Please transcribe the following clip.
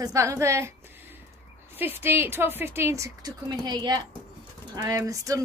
There's about another 12, 15 to come in here yet. Still.